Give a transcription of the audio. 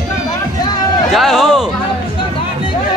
जय हो।